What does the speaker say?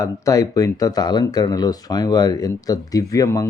అంతా అయిపోయిన తర్వాత అలంకరణలో స్వామివారి ఎంత దివ్య.